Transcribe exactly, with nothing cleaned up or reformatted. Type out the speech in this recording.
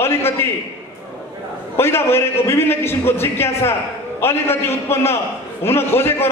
अलिकति पैदा भइरहेको विभिन्न किसिमको जिज्ञासा अलिकति उत्पन्न हुन खोजेको।